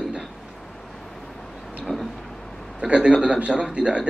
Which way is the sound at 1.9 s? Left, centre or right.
Left.